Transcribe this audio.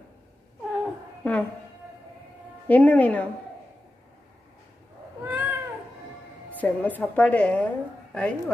என்ன வேணும்? செம்ம சாப்பாடு. ஐ.